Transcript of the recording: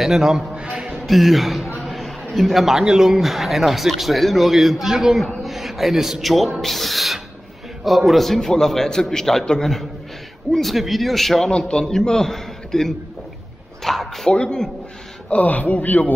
Einen haben, die in Ermangelung einer sexuellen Orientierung, eines Jobs oder sinnvoller Freizeitgestaltungen unsere Videos schauen und dann immer den Tag folgen, wo wir wo.